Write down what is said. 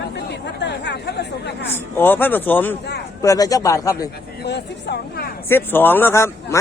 เป็นบีดพัตเตอร์ค่ะพัดผสมเหรอค่ะ โอ้พันผสม เปิดไปจักบาทครับนี่ เบอร์12ค่ะ 12นะครับ